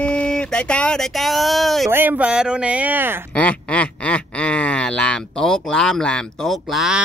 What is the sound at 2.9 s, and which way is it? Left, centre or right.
Speech, right.